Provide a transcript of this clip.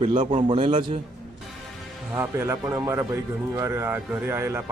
પહેલાં પણ બનેલા છે? હા, પહેલાં પણ અમારા ભાઈ ઘણીવાર આ ઘરે આવેલા.